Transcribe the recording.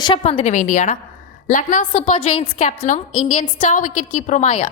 ഋഷഭ് പന്തിന് വേണ്ടിയാണ്. Lucknow super Giants ക്യാപ്റ്റനും Indian star wicket കീപ്പറുമായ